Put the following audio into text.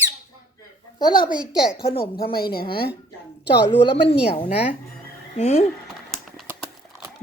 แล้วเราไปแกะขนมทำไมเนี่ยฮะ เจาะรูแล้วมันเหนียวนะ อืม